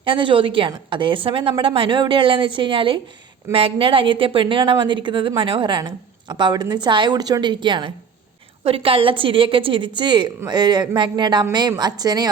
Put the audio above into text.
എന്ന് ചോദിക്കുകയാണ്. അതേസമയം നമ്മുടെ മനു എവിടെയുള്ളതെന്ന് വെച്ച് കഴിഞ്ഞാൽ മാഗ്നയുടെ അനിയത്തെ പെണ്ണ് കാണാൻ വന്നിരിക്കുന്നത് മനോഹറാണ്. അപ്പോൾ അവിടുന്ന് ചായ കുടിച്ചുകൊണ്ടിരിക്കുകയാണ്. ഒരു കള്ളച്ചിരിയൊക്കെ ചിരിച്ച് മാഗ്നയുടെ അമ്മയും അച്ഛനെയും.